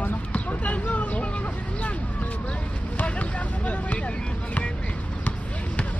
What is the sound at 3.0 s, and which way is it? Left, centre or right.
Vehicle, left.